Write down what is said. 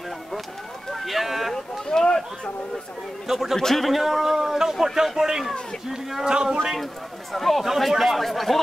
Yeah. Teleport, teleport, Retrieving arrows! Teleport, teleporting! Teleporting! Oh, thank God. Hold